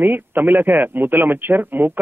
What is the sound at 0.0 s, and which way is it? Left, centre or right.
Speech, right.